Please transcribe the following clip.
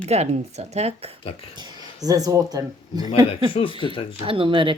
Garnca, tak? Tak. Ze złotem. Numerek szósty, także. A numerek.